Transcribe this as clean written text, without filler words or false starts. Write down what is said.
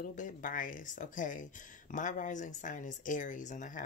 Little bit biased, okay? My rising sign is Aries, and I have